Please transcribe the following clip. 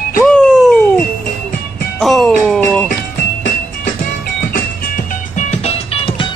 Woo! Oh.